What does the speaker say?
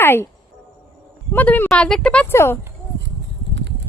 মা, তুমি মাছ দেখতে পাচ্ছ?